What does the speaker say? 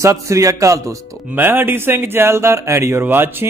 ست سری اکال دوستو، میں Hardeep Singh Zaildar and you are watching.